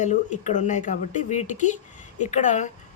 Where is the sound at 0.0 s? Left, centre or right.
Left.